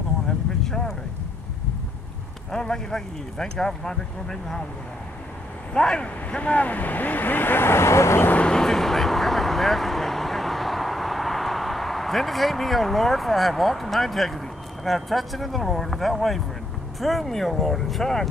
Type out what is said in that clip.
One hasn't been Charlie. Oh, lucky, lucky you. Thank God for my next door neighbor Hollywood. Silence! Come out of me. Leave him my 14 you baby. Come like America. Vindicate me, O Lord, for I have walked in my integrity, and I have trusted in the Lord without wavering. Prove me, O Lord, and try me.